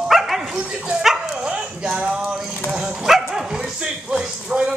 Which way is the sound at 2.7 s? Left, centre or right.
Centre.